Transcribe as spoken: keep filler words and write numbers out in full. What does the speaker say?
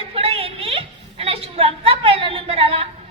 पुढे गेली आणि शिवरामचा पहिला नंबर आला.